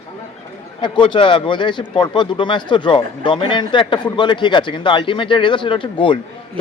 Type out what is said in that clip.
হ্যাঁ কোচ, বলতে চাইছি পরপর দুটো ম্যাচ তো ড্র, ডমিনেন্ট তো একটা ফুটবলে ঠিক আছে, কিন্তু আলটিমেট যে রেজাল্ট সেটা হচ্ছে গোল।